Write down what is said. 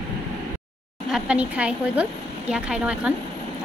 ভাত পানী খাই হৈ গ'ল, এতিয়া খাই লওঁ এখন।